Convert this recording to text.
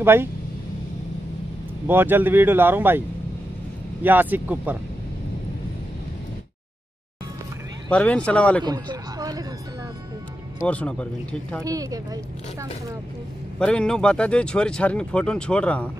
भाई बहुत जल्द वीडियो ला रहा हूँ भाई ये आशिक के ऊपर। परवीन सलाम वालेकुम। वालेकुम सलाम। और सुना परवीन, ठीक ठाक? ठीक है भाई, तुम सुनाओ। परवीन नू बता दे, छोरी छारी फोटो छोड़ रहा।